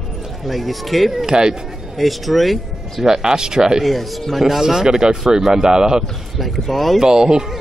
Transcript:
Like this cape. Cape. Ashtray. Ashtray. Yes, mandala. Just got to go through mandala. Like a ball. Bowl.